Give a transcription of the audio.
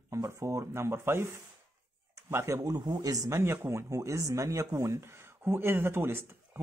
number 4، number 5. بعد كده بقول who is من يكون، who is من يكون، who is the tallest.